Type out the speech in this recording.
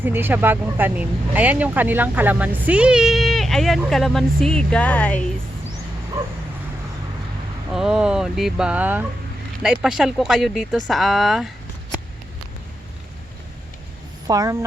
Hindi siya bagong tanim. Ayan yung kanilang kalamansi. Ayan, kalamansi, guys. Oh, di ba? Naipasyal ko kayo dito sa farm.